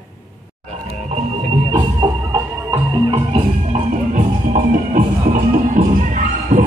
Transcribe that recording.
(no speech)